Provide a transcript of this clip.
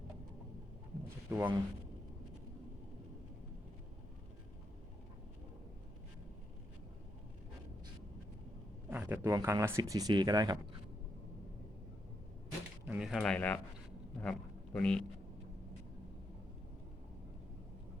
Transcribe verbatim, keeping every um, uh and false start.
จะตวง อาจจะตวงครั้งละสิบซีซีก็ได้ครับ อันนี้เท่าไหร่แล้วนะครับ ตัวนี้